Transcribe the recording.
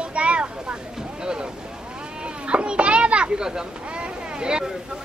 Hidaya bak bak. Ne kadar? Anne Hidaya bak. İki kadar.